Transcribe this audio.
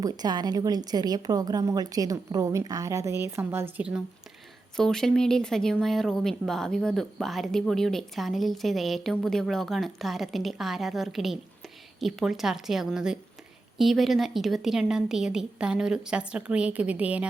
ചാനലുകളിൽ ചെറിയ പ്രോഗ്രാമുകൾ ചെയ്തും റോബിൻ ആരാധകരെ സമ്പാദിച്ചിരുന്നു. സോഷ്യൽ മീഡിയയിൽ സജീവമായ റോബിൻ ഭാവി വധു ഭാരതി പൊടിയുടെ ചാനലിൽ ചെയ്ത ഏറ്റവും പുതിയ വ്ളോഗാണ് താരത്തിന്റെ ആരാധകർക്കിടയിൽ ഇപ്പോൾ ചർച്ചയാകുന്നത്. ഈ വരുന്ന 22-ാം തീയതി താൻ ഒരു ശസ്ത്രക്രിയയ്ക്ക് വിധേയനാകും.